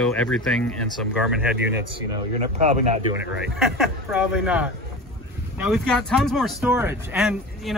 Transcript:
Everything and some Garmin head units, you know, you're probably not doing it right. Probably not. Now we've got tons more storage, and you